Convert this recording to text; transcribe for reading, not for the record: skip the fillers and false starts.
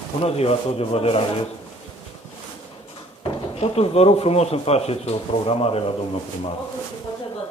Bună ziua, tot eu vă deranjez. Totuși vă rog frumos să-mi faceți o programare la domnul primar.